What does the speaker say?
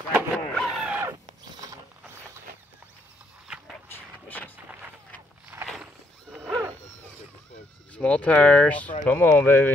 Small tires. Come on, baby.